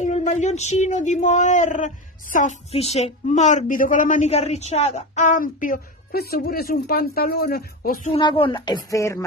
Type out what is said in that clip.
Il maglioncino di mohair soffice, morbido, con la manica arricciata, ampio. Questo pure su un pantalone o su una gonna. È ferma.